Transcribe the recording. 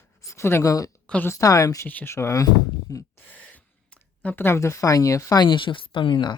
Z którego korzystałem, się cieszyłem. Naprawdę fajnie, fajnie się wspomina.